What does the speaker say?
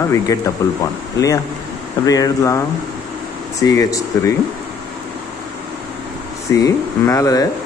We get double bond இல்லையா? எப்படி எழுதலாம்? CH3 C மேலே.